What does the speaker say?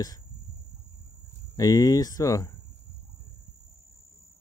Isso.